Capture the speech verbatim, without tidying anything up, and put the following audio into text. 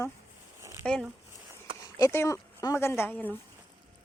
Ayan oh. Ito yung ang maganda, ayan oh.